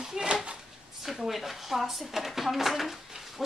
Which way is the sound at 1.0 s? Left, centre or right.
Centre.